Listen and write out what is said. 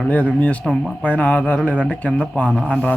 లేదు మీ ఇష్టం, పైన ఆధారు లేదంటే కింద పాను అని.